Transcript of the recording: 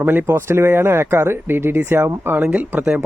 Normally postal വഴിയാണ് അയക്കാറ്. DTDC ആണെങ്കിൽ പ്രത്യേകം.